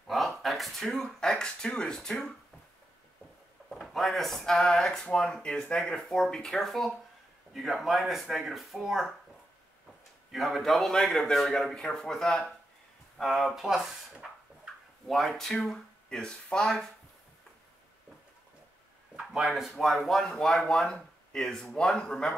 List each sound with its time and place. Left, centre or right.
0.4 s speech: centre
3.7 s speech: centre
10.3 s speech: centre
19.1 s speech: centre